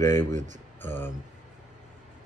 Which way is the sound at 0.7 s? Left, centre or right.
Centre.